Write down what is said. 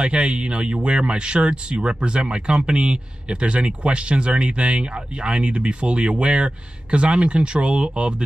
Like, hey, you know, you wear my shirts, you represent my company. If there's any questions or anything, I need to be fully aware because I'm in control of the